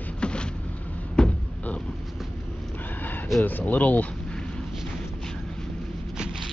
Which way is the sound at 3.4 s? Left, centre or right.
Left.